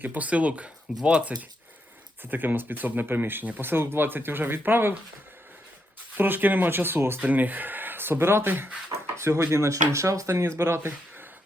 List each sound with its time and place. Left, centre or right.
0.0 s speech: right
2.3 s speech: right
6.1 s speech: right
7.2 s speech: right
9.1 s speech: right
10.6 s speech: right